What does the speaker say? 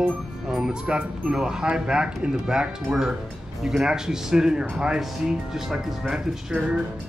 It's got, you know, a high back in the back to where you can actually sit in your high seat, just like this Vantage chair here.